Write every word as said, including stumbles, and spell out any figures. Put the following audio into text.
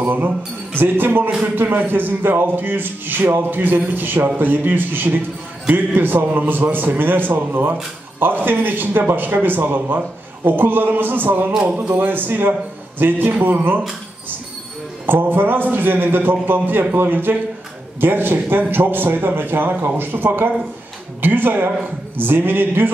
Salonu. Zeytinburnu Kültür Merkezi'nde altı yüz kişi, altı yüz elli kişi, hatta yedi yüz kişilik büyük bir salonumuz var. Seminer salonu var. Akdem'in içinde başka bir salon var. Okullarımızın salonu oldu. Dolayısıyla Zeytinburnu konferans düzeninde toplantı yapılabilecek gerçekten çok sayıda mekana kavuştu. Fakat düz ayak, zemini düz